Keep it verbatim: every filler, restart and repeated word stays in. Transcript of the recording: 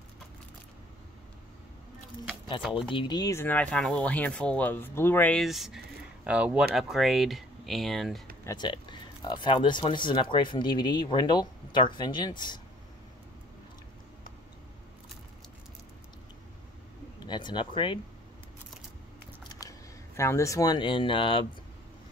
That's all the D V Ds, and then I found a little handful of Blu-rays, uh, one upgrade, and that's it. Uh, found this one. This is an upgrade from D V D, Rindle, Dark Vengeance. That's an upgrade. Found this one in uh,